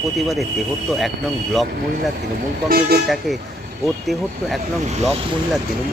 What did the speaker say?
প্রতিবাদে তেহট্ট ১ নং ব্লক মহিলা তৃণমূল কংগ্রেসের ডাকে ও তেহট্ট ১ নং ব্লক মহিলা তৃণমূল।